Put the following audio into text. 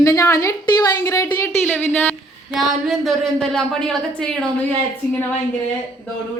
പിന്നെ ഞാൻ ഞെട്ടി, ഭയങ്കരമായിട്ട് ഞെട്ടിയില്ലേ. പിന്നെ ഞാനും എന്തെല്ലാം പണികളൊക്കെ ചെയ്യണമെന്ന് വിചാരിച്ചിങ്ങനെ ഭയങ്കര ഇതോടുകൂടി.